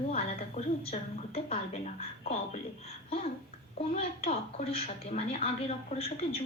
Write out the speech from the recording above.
আলাদা করে উচ্চারণ করতে পারবে না ক বলে। হ্যাঁ, কোনো একটা অক্ষরের সাথে, মানে আগের অক্ষরের সাথে।